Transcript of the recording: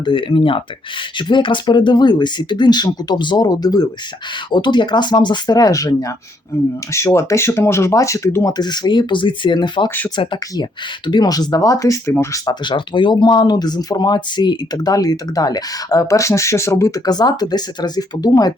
Міняти, щоб ви якраз передивились і під іншим кутом зору дивилися. Отут якраз вам застереження, що те, що ти можеш бачити і думати зі своєї позиції, не факт, що це так є. Тобі може здаватись, ти можеш стати жертвою обману, дезінформації і так далі. І так далі. Перш ніж щось робити, казати, 10 разів подумайте.